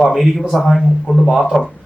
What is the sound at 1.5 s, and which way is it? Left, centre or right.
Speech, left.